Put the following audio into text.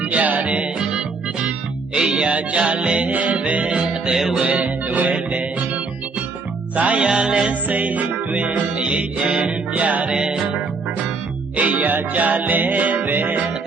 ပြတယ်အိယာကြလဲပဲအသေးဝဲတွဲတယ်စားရလဲစိတ်တွင်အရေးအင်ပြတယ်အိယာကြလဲပဲ။